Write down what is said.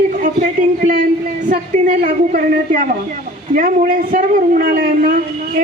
Operating plan सक्तीने लागू करण्यात यावा. यामुळे सर्व रुग्णालयांना.